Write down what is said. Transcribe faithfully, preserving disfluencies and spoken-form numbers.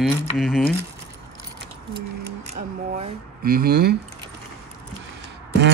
Mm-hmm. Mm, amor. Mm-hmm.